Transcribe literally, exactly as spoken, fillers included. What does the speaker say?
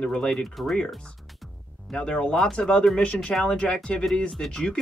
The related careers. Now, there are lots of other Mission Challenge activities that you can